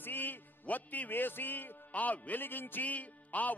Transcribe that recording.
వత్తి వేసి ఆ వెలిగించి ఆ.